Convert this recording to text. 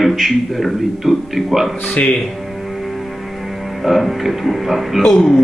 Ucciderli tutti quanti. Sì. Anche tuo padre.